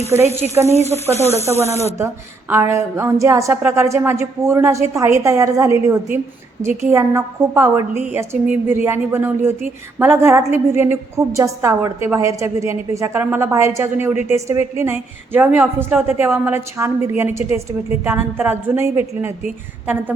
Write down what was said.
इकडे चिकनही सुक्कं थोडंसं बनवलं होतं. म्हणजे अशा प्रकारची माझी पूर्ण अशी थाळी तयार झालेली होती, जी की यांना खूप आवडली. याची मी बिर्याणी बनवली होती. मला घरातली बिर्याणी खूप जास्त आवडते बाहेरच्या बिर्याणीपेक्षा, कारण मला बाहेरची अजून एवढी टेस्ट भेटली नाही. जेव्हा मी ऑफिसला होते तेव्हा मला छान बिर्याणीची टेस्ट भेटली, त्यानंतर अजूनही भेटली नव्हती. त्यानंतर.